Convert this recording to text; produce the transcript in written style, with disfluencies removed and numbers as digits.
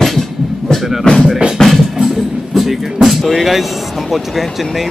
और फिर आराम करेंगे, ठीक है। तो ये गाइस हम पहुंच चुके हैं चेन्नई।